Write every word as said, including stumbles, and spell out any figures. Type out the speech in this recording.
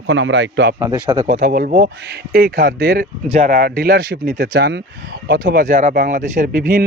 এখন আমরা একটু আপনাদের সাথে কথা বলবো। এই খাদ্যের যারা ডিলারশিপ নিতে চান অথবা যারা বাংলাদেশের বিভিন্ন।